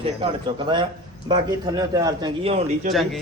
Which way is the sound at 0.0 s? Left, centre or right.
Centre.